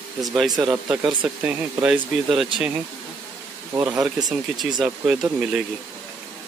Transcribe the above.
इस भाई से राब्ता कर सकते हैं। प्राइस भी इधर अच्छे हैं और हर किस्म की चीज़ आपको इधर मिलेगी।